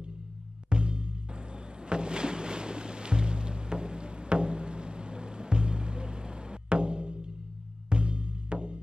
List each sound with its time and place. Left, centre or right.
0.7 s music: right